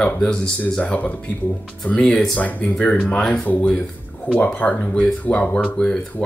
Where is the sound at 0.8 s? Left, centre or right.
Left.